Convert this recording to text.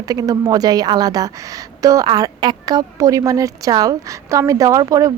কিন্তু মজাই আলাদা। তো আর 1 কাপ পরিমাণের চাল তো আমি দেওয়ার পরে।